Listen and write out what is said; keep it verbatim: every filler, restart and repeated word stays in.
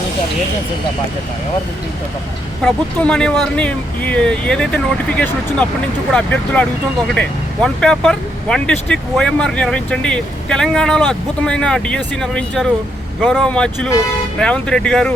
Agency బాధ్యత ఎవరిది దీంతో? ప్రభుత్వం అనేవారిని ఈ ఏదైతే నోటిఫికేషన్ వచ్చిందో అప్పటి నుంచి కూడా అభ్యర్థులు అడుగుతుంది ఒకటే, one paper one district O M R నిర్వహించండి. తెలంగాణలో అద్భుతమైన డిఎస్సి నిర్వహించారు గౌరవ మాత్యులు రేవంత్ రెడ్డి గారు.